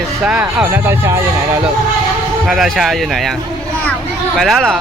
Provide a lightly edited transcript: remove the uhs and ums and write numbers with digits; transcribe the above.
ซ่าอ้าวนาตาชาอยู่ไหนล่ะลูก นาตาชาอยู่ไหนอ่ะ ไปแล้วเหรอ?